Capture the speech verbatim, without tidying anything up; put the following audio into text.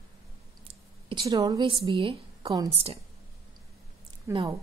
It should always be a constant. Now,